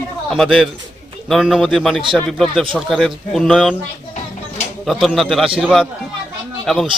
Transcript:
আমাদের নরেন্দ্র মোদী, মানিক শাহ, বিপ্লব দেব সরকারের উন্নয়ন, রতননাথের আশীর্বাদ এবং।